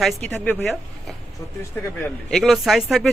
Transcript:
Size কি থাকবে ভাইয়া? 36 থেকে 42। এগুলো সাইজ থাকবে।